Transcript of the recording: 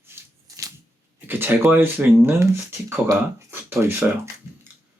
이렇게 제거할 수 있는 스티커가 붙어 있어요.